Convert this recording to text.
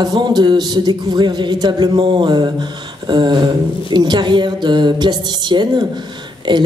Avant de se découvrir véritablement une carrière de plasticienne, elle